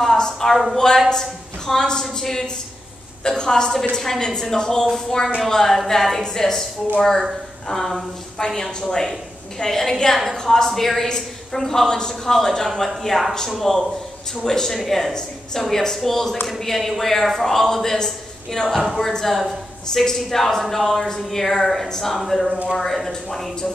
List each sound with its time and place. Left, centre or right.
0.0 s a sound: centre
0.7 s a woman's voice: centre
9.6 s a woman's voice: centre